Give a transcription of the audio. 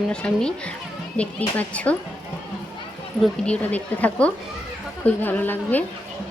সামনাসামনি দেখতেই পাচ্ছ। পুরো ভিডিওটা দেখতে থাকো, খুবই ভালো লাগবে।